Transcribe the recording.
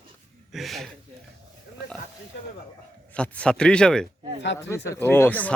ছাত্রী হিসাবে? ও।